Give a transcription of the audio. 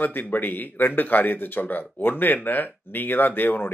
வசனத்தின்படி ரெண்டு காரியத்தை சொல்றார். ஒண்ணு என்ன, நீங்க தான் தேவனுடைய